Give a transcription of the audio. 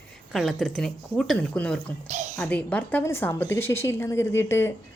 കള്ളത്തരത്തിന് കൂട്ടു നിൽക്കുന്നവർക്കും. അതെ, ഭർത്താവിന് സാമ്പത്തിക ശേഷിയില്ലെന്ന് കരുതിയിട്ട്.